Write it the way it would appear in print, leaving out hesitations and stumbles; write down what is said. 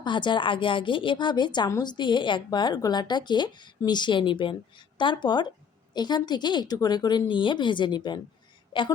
ভাজার আগে আগে এভাবে চামচ দিয়ে একবার গোলাটাকে মিশিয়ে নেবেন। তারপর এখান থেকে একটু করে করে নিয়ে ভেজে নেবেন। এখন।